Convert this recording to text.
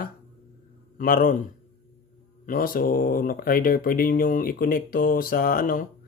Maroon, no? So either pwede niyo i-connect to sa ano.